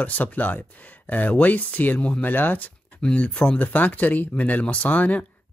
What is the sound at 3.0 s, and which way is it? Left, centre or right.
Speech, centre.